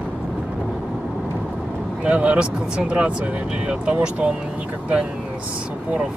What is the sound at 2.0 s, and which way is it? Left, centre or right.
Speech, right.